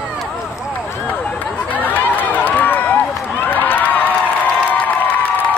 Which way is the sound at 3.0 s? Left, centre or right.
Left.